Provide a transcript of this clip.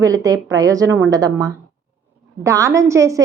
వెళితే ప్రయోజనం ఉండదమ్మా. దానం చేసే.